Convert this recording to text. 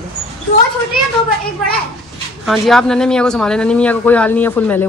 दो छोटे हैं, दो एक बड़ा है। हाँ जी, आप नन्हे मियाँ को संभालें, नन्हे मियाँ को कोई हाल नहीं है, फुल मैले।